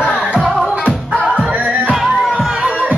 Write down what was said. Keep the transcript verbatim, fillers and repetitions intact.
Oh, oh, oh.